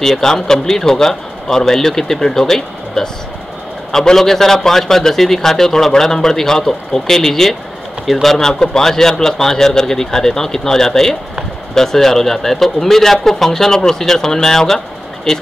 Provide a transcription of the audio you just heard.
तो ये काम कंप्लीट होगा और वैल्यू कितनी प्रिंट हो गई, 10। अब बोलोगे सर आप 5 5 10 ही दिखाते हो, थोड़ा बड़ा नंबर दिखाओ, तो ओके लीजिए। इस बार मैं आपको 5000 प्लस 5000 करके दिखा देता हूँ, कितना हो जाता है ये, 10,000 हो जाता है। तो उम्मीद है आपको फंक्शन और प्रोसीजर समझ में आया होगा।